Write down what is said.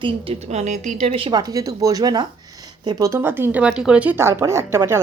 তিনটের বেশি বাটি যেহেতু বসবে না, তাই প্রথমবার তিনটে বাটি করেছি, তারপরে একটা বাটি।